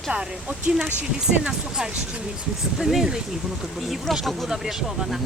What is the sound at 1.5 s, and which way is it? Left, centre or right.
Speech, centre.